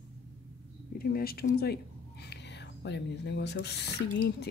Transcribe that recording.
Vira e mexe, estamos aí. Olha, meninas, o negócio é o seguinte.